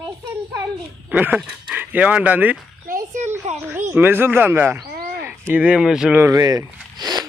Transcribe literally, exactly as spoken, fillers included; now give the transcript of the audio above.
ఏమంటుంది? మెసులుతుందా? ఇదే మెసులు రే.